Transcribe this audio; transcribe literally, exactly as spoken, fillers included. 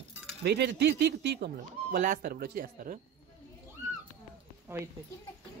Wait wait, తీ తీకు తీకు అమ్ములు, వాళ్ళు వేస్తారు, ఇప్పుడు వచ్చి చేస్తారు. Wait wait.